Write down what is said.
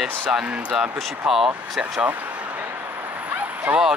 And Bushy Park, etc. So what I'll